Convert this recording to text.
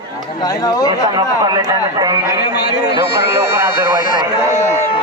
जे संघ पुकारले त्यांनी लवकर लवकर हजर व्हायचं आहे.